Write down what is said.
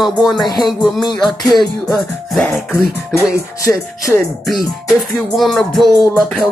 Wanna hang with me, I'll tell you exactly the way shit should be. If you wanna roll up, hell.